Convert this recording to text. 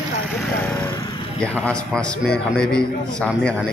और यहाँ आसपास में हमें भी सामने आने।